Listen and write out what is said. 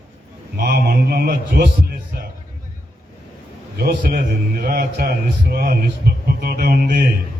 మా మండలంలో జోష్ లేదు సార్, జోష్ లేదు, నిరాశ నిస్పృహ నిస్పృహతోటే ఉంది.